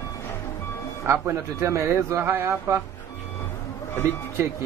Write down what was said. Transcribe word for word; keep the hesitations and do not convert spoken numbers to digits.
Hapo inatuletea maelezo haya hapa, inabidi tucheki.